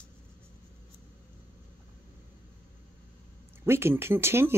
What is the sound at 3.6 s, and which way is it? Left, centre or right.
Speech, centre.